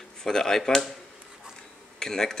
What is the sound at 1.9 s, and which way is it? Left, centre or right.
Speech, centre.